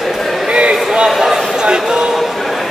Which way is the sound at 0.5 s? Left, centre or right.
Right.